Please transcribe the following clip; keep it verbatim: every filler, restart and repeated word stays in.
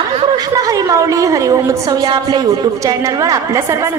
रामकृष्ण हरिमाऊली. हरिओम उत्सव या आपल्या यूट्यूब चॅनलवर आपल्या सर्वांचे.